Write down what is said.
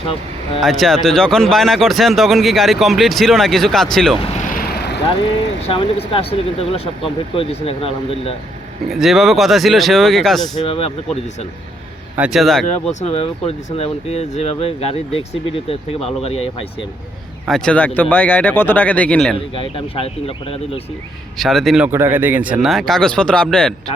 সব। আচ্ছা, তো যখন বায়না করছেন তখন কি গাড়ি কমপ্লিট ছিল না কিছু কাজ ছিল? গাড়ি সামান্য কিছু কাজ ছিল, কিন্তু এগুলো সব কমপ্লিট করে দিয়েছেন এখন আলহামদুলিল্লাহ। যেভাবে কথা ছিল সেভাবে কি কাজ? সেভাবে আপনি করে দিয়েছেন। আচ্ছা যাক, যেভাবে বলছেন ওইভাবে করে দিয়েছেন, এমনকি যেভাবে গাড়ি দেখছি ভিডিওতে এর থেকে ভালো গাড়ি আইয়ে পাইছি আমি। আচ্ছা যাক, তো ভাই গাড়িটা কত টাকা দিয়ে কিনলেন? গাড়িটা আমি 3.5 লক্ষ টাকা দিয়ে লইছি। 3.5 লক্ষ টাকা দিয়ে কিনছেন না? কাগজপত্র আপডেট?